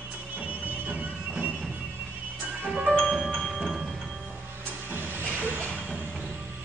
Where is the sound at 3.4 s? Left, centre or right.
Centre.